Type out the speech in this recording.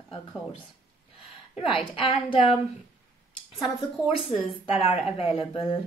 course. Right, and some of the courses that are available.